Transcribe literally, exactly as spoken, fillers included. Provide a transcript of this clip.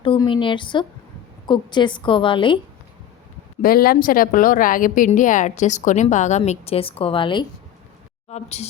Two minutes cook చేసుకోవాలి. బెల్లం సిరప్లో రాగి పిండి యాడ్ చేసుకొని బాగా మిక్స్ చేసుకోవాలి.